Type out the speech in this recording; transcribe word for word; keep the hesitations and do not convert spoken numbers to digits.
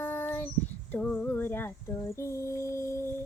തോരാത്തൊരീ.